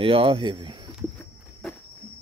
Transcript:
They are heavy.